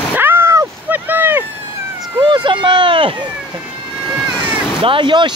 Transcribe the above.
Au, fute! Scuză-mă! Da, eu.